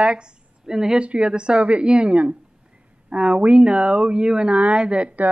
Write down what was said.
In the history of the Soviet Union. We know, you and I, that